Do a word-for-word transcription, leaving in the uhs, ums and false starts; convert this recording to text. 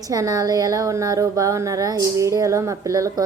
Channel ఎలా ఉన్నారు? బాగున్నారా? ఈ వీడియోలో మా పిల్లల కోసం.